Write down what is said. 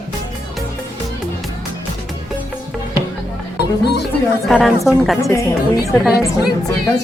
사람 손같이 생긴 수달손.